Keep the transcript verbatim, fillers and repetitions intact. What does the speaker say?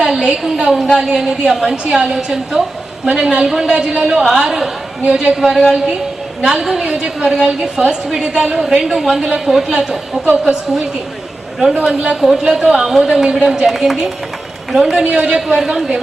లేకుండా ఉండాలి అనేది ఆ మంచి ఆలోచనతో మన నల్గొండ జిల్లాలో ఆరు నియోజకవర్గాలకి, నాలుగు నియోజకవర్గాలకి ఫస్ట్ విడతలో రెండు వందల కోట్లతో, ఒక్కొక్క స్కూల్కి రెండు వందల కోట్లతో ఆమోదం ఇవ్వడం జరిగింది. రెండు నియోజకవర్గం.